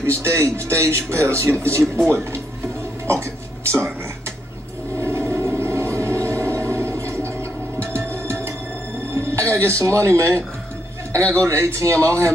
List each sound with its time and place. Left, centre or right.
0.0 s speech: right
5.0 s music: right
9.1 s speech: right